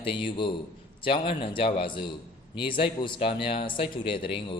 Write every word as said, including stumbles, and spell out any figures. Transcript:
သင်ယူဖို့ကျောင်းအပ်နှံကြပါစို့မြေစိုက်ပိုစတာများစိုက်ထူတဲ့သတင်းကို။